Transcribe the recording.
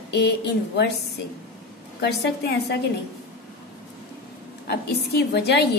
A inverse से। कर सकते हैं ऐसा कि नहीं? अब इसकी वजह ये।